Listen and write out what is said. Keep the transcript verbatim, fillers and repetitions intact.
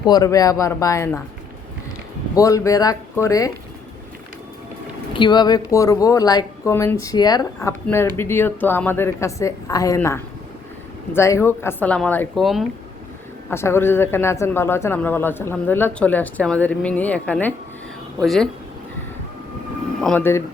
করবে আবার বায়না, বলবে রাগ করে, কিভাবে করব like comment share, আপনার ভিডিও তো আমাদের কাছে আহে না। যাই হোক, আসসালামু আলাইকুম। আশা করি যে যেখানে আছেন ভালো আছেন, আমরা ভালো আছি আলহামদুলিল্লাহ। চলে আসছে আমাদের মিনি এখানে, ওই যে আমাদের।